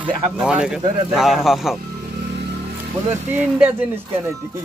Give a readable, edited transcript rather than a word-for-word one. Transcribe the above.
অনেক বলবে তিনটা জিনিস কেন?